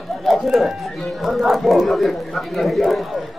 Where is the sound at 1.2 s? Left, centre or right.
Centre.